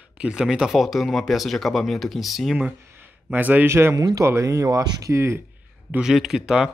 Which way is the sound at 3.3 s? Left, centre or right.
Right.